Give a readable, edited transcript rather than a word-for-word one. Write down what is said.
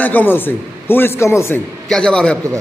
Kamal Singh? Who is Kamal Singh? क्या जवाब है आपके पास?